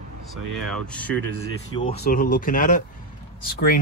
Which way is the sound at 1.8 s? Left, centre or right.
Left.